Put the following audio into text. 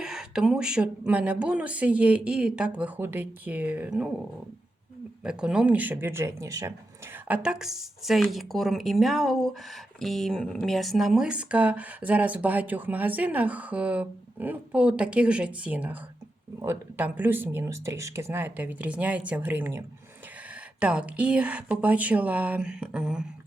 Тому що в мене бонуси є, і так виходить, ну, економніше, бюджетніше. А так цей корм і мяу, і м'ясна миска зараз в багатьох магазинах, ну, по таких же цінах. От, там плюс-мінус трішки, знаєте, відрізняється в гривні. Так, і побачила.